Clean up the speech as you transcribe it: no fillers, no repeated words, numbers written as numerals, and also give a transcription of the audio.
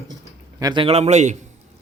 നേരത്തെ നമ്മളേ.